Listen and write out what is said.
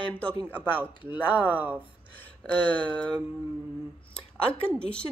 Am talking about love, unconditional.